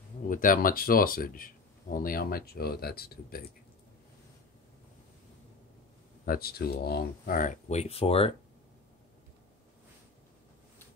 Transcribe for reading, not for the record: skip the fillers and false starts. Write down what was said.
With that much sausage. Only on my... Oh, that's too big. That's too long. All right, wait for it.